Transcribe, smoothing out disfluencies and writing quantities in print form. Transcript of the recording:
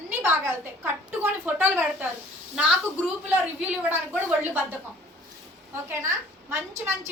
అన్నీ బాగా వెళ్తాయి. కట్టుకొని ఫోటోలు పెడతారు. నాకు గ్రూపులో రివ్యూలు ఇవ్వడానికి కూడా ఒళ్ళు బద్ధకం. ఓకేనా? మంచి మంచి.